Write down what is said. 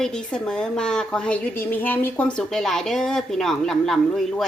ดีเสมอมา ขอให้อยู่ดีมีแฮงมีความสุขหลายๆเด้อพี่น้องลำลำรวยรวย